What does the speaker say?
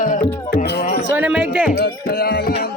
सोने माईक दे.